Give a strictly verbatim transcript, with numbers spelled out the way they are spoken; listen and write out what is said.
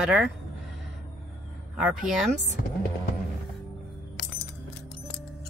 R P Ms.